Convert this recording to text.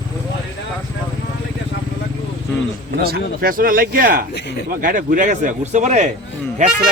পেছনে লাগিয়া তোমার গাড়িটা ঘুরে গেছে, ঘুরছে পরে।